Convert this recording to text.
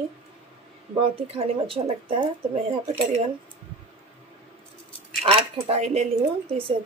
बहुत ही खाने में अच्छा लगता है। तो मैं यहाँ पे करीबन 8 खटाई ले ली हूँ। तो इसे।